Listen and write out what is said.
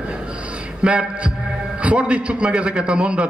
Mert fordítsuk meg ezeket a mondatokat.